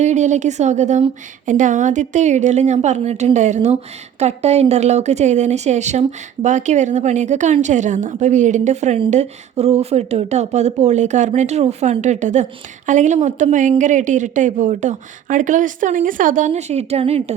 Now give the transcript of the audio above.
വീഡിയോയിലേക്ക് സ്വാഗതം. എന്റെ ആദ്യത്തെ വീഡിയോയിൽ ഞാൻ പറഞ്ഞിട്ടുണ്ടായിരുന്നു കട്ട ഇന്റർലോക്ക് ചെയ്തതിന് ശേഷം ബാക്കി വരുന്ന പണിയൊക്കെ കാണിച്ചു തരാമെന്ന്. അപ്പോൾ വീടിന്റെ ഫ്രണ്ട് റൂഫ് ഇട്ടു കേട്ടോ. അപ്പോൾ അത് പോളി കാർബണേറ്റ് റൂഫാണ് ഇട്ടത്. അല്ലെങ്കിൽ മൊത്തം ഭയങ്കരമായിട്ട് ഇരുട്ടായി പോകും കേട്ടോ. അടുക്കള വശത്താണെങ്കിൽ സാധാരണ ഷീറ്റാണ് ഇട്ടത്.